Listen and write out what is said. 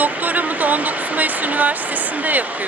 Doktoramı da 19 Mayıs Üniversitesi'nde yapıyorum.